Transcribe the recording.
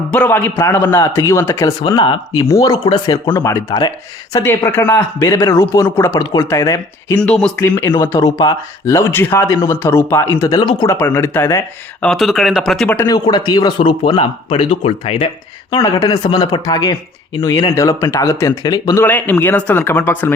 ಬರ್ಬರವಾಗಿ ಪ್ರಾಣವನ್ನ ತೆಗೆಯುವಂಥ ಕೆಲಸವನ್ನ ಈ ಮೂವರು ಕೂಡ ಸೇರ್ಕೊಂಡು ಮಾಡಿದ್ದಾರೆ. ಸದ್ಯ ಈ ಪ್ರಕರಣ ಬೇರೆ ಬೇರೆ ರೂಪವನ್ನು ಕೂಡ ಪಡೆದುಕೊಳ್ತಾ ಇದೆ. ಹಿಂದೂ ಮುಸ್ಲಿಂ ಎನ್ನುವಂಥ ರೂಪ, ಲವ್ ಜಿಹಾದ್ ಎನ್ನುವಂಥ ರೂಪ, ಇಂಥದ್ದೆಲ್ಲವೂ ಕೂಡ ನಡೀತಾ ಇದೆ. ಮತ್ತೊಂದು ಕಡೆಯಿಂದ ಪ್ರತಿಭಟನೆಯೂ ಕೂಡ ತೀವ್ರ ಸ್ವರೂಪವನ್ನು ಪಡೆದುಕೊಳ್ತಾ ಇದೆ. ನೋಡೋಣ, ಘಟನೆಗೆ ಸಂಬಂಧಪಟ್ಟ ಹಾಗೆ ಇನ್ನು ಏನೇನು ಡೆವಲಪ್ಮೆಂಟ್ ಆಗುತ್ತೆ ಅಂತ ಹೇಳಿ. ಬಂಧುಗಳೇ, ನಿಮ್ಗೆ ಏನಿಸ್ತದೆ ಕಮೆಂಟ್ ಬಾಕ್ಸಲ್ಲಿ.